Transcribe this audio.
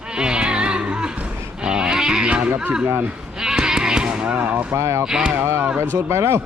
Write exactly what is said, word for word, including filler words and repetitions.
อ่า อ่าทีมงานครับทีมงาน อ่าออกไปออกไปเอาออกเป็นสุดไปแล้ว